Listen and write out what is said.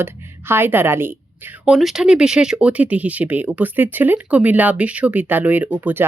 হায়দার আলী। অনুষ্ঠানে বিশেষ অতিথি হিসেবে উপস্থিত ছিলেন কুমিল্লা বিশ্ববিদ্যালয়ের।